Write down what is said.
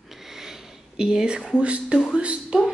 Y es justo, justo.